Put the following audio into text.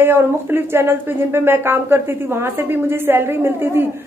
और मुख्तलिफ चैनल्स पे जिन पे मैं काम करती थी वहां से भी मुझे सैलरी मिलती थी।